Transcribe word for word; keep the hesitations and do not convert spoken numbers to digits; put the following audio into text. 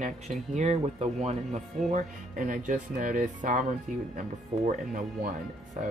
Connection here with the one and the four, and I just noticed sovereignty with number four and the one. So.